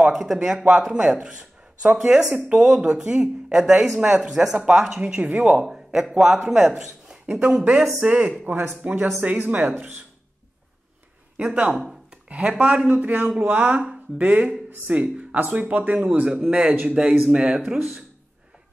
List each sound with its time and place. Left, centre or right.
0.1 s speech: centre
4.3 s speech: centre
4.6 s a man's voice: right
6.8 s a sound: centre
7.5 s speech: centre
8.5 s speech: right
8.8 s speech: right
11.3 s speech: right
11.7 s speech: centre
12.1 s speech: right